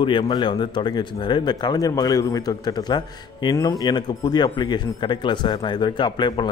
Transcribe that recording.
MLA வந்து தொடங்கி வச்சிருந்தார். இந்த கலைஞர் மகளிர் உரிமை தொகை திட்டத்தில் இன்னும் எனக்கு புதிய அப்ளிகேஷன் கிடைக்கல சார், நான் இது வரைக்கும் அப்ளை பண்ணல.